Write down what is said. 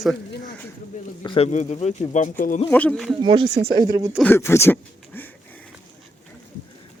12 робило. Хай буде робити і бамкало. Ну, може, сінсей відремонтує потім.